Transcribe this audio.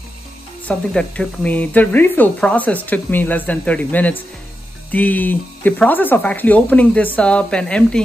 Something that took me, the refill process took me less than 30 minutes. The process of actually opening this up and emptying